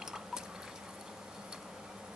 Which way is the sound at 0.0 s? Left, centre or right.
Centre.